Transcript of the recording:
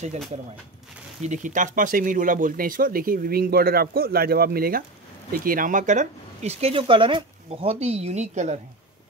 से चल करवाएं। ये देखिए तासपा सेमी डोला बोलते हैं इसको। देखिए वीविंग बॉर्डर आपको लाजवाब मिलेगा। देखिए रामा कलर, इसके जो कलर है बहुत ही यूनिक कलर है।